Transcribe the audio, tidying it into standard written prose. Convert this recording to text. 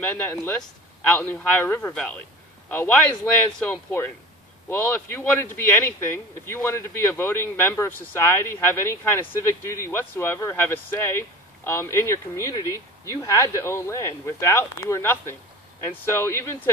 Men that enlist out in the Ohio River Valley. Why is land so important? Well, if you wanted to be anything, if you wanted to be a voting member of society, have any kind of civic duty whatsoever, have a say in your community, you had to own land. Without, you were nothing. And so even to